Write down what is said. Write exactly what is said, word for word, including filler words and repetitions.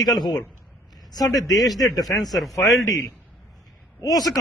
گل ہور، ساڈے دیش دے defence Rafale deal اس۔